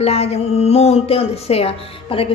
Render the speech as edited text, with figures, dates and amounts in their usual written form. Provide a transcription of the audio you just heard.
Playa, un monte, donde sea, para que